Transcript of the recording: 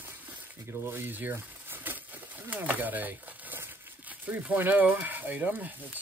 Make it a little easier. And then we got a 3.0 item.